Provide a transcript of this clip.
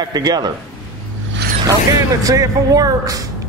Together. Okay, let's see if it works.